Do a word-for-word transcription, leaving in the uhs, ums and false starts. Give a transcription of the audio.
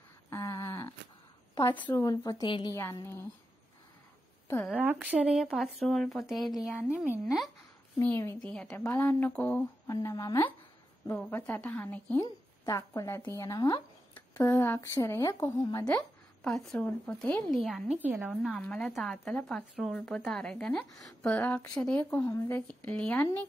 පස් රූල් පොතේ ලියන්නේ? ප අක්ෂරය පස් රූල් පොතේ ලියන්නේ මෙන්න මේ විදිහට. බලන්නකෝ. ඔන්න මම රූප සටහනකින් දක්වලා තියෙනවා ප අක්ෂරය කොහොමද පස් රූල් පොතේ ලියන්නේ කියලා. ඔන්න අම්මලා තාත්තලා පස් රූල් පොත අරගෙන ප අක්ෂරය කොහොමද ලියන්නේ.